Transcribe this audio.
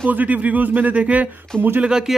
Positive reviews मैंने देखे तो मुझे लगा कि।